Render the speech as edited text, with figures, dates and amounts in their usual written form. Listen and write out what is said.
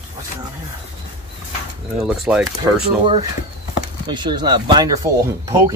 What's down here? It looks like personal. Paperwork. Make sure there's not a binder full of